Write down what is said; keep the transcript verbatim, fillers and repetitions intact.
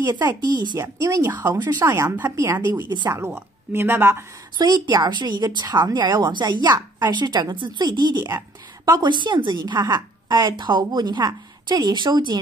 再低一些，因为你横是上扬，它必然得有一个下落，明白吧？所以点儿是一个长点儿，要往下压，哎，是整个字最低点。包括姓字，你看哈，哎，头部你看这里收紧。